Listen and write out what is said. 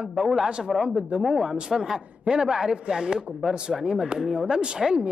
بقول عاش فرعون بالدموع، مش فاهم حاجة. هنا بقى عرفت يعني إيه كومبارس ويعني إيه مجاميع، وده مش حلم.